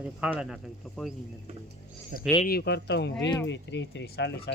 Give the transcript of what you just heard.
ફાળા નાખે તો કોઈ નહીં નથી લેવી. ભેળિયું કરતો હું 20 20 30 30 40.